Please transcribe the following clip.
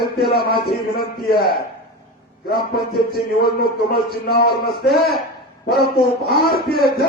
जनतेला माझी विनंती आहे, ग्रामपंचायतची निवडणूक कमळ चिन्हावर नसते, परंतु भारतीय.